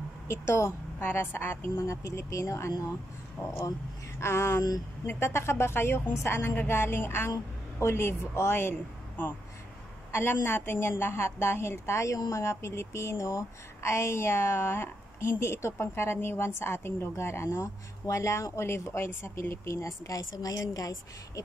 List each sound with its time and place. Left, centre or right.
0.3 s speech: left
4.2 s speech: left
20.1 s a woman's voice: left